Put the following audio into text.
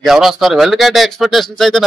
ఎవరు వస్తారు? Wild card expectations అయితే.